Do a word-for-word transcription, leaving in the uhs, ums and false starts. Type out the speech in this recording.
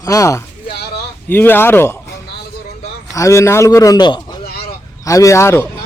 ఆ, ఇవి ఆరు, అవి నాలుగు రెండు, అవి ఆరు.